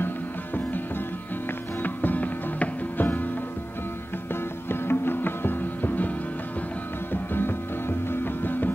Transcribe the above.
(no speech)